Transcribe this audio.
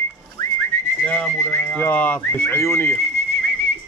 لا مولانا. يا ربي. عيونيه.